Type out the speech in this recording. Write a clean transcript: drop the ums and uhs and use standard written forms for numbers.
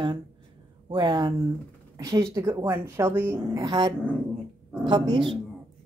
When she used to go, when Shelby had puppies.